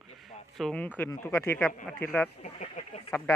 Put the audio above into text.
สูงขึ้นทุกอาทิตย์ครับอาทิตย์ละ สัปดาห์